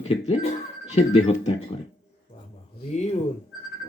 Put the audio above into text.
ক্ষেত্রে সে দেহত্যাগ করে। বাহ বাহ, হরি বল।